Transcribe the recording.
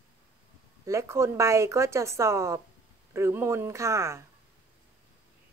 และโคนใบก็จะสอบหรือมนค่ะ